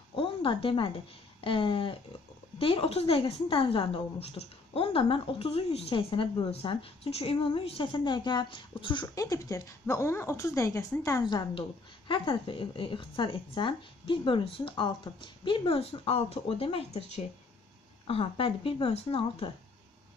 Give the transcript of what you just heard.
Onda deməli, deyir 30 dəqiqəsini dəniz üzərində olmuşdur. Onda mən 30-u 180-ə bölsəm, çünki ümumi 180 dəqiqə uçuş edibdir və onun 30 dəqiqəsini dəniz üzərində olub. Hər tərəfi ixtisar etsəm, 1 bölünsün 6. 1 bölünsün 6 o deməkdir ki, aha, bəli, 1 bölünsün 6.